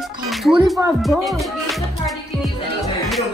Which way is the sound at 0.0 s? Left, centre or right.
Centre.